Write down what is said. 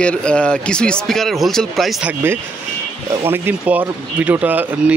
কিছু স্পিকারের wholesale price থাকবে। অনেকদিন পর ভিডিওটা।